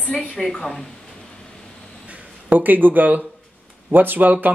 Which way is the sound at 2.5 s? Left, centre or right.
Right.